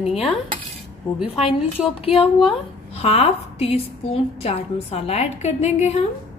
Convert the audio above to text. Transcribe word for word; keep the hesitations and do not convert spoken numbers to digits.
धनिया, वो भी फाइनली चॉप किया हुआ। Half teaspoon chaat masala add कर देंगे हम।